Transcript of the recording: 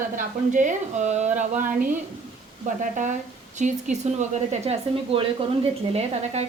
तर आपण जे रवा आणि बटाटा चीज किसून वगैरे त्याचे असे मी गोळे करून घेतलेले आहेत. आता काय